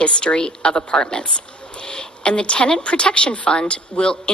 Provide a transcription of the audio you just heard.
History of apartments. And the Tenant Protection Fund will